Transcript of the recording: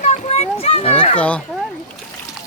알았어.